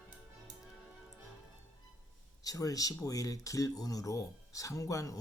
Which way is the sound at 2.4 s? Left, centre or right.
Left.